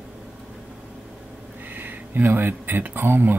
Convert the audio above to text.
You know, it almost